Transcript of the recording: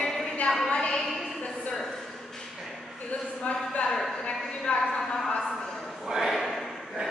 Doing that 180 to the surf. He looks much better. Connect with your dog, tell him how awesome he is.